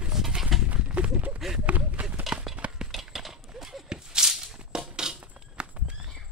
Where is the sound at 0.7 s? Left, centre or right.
Right.